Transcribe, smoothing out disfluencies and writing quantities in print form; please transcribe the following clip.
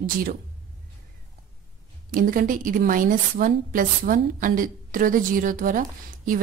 0, ఎందుకంటే ఇది -1 +1 and through the 0 ద్వారా ఈ.